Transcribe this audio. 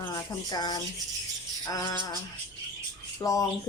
ทำการ ลอง